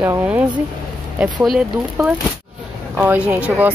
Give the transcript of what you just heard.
11. É folha dupla. Ó, gente, eu gosto.